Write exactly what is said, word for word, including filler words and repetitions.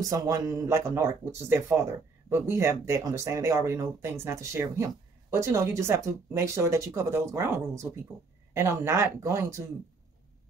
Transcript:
Someone like a narc, which is their father. But we have that understanding. They already know things not to share with him. But, you know, you just have to make sure that you cover those ground rules with people. And I'm not going to